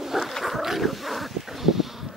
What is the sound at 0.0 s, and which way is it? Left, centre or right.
Wild animals, centre.